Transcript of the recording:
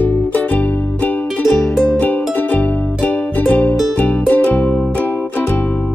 (no speech)